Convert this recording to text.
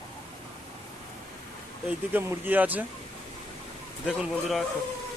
এইদিকে মুরগি আছে, দেখুন বন্ধুরা।